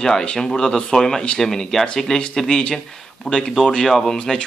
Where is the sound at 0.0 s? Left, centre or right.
Centre.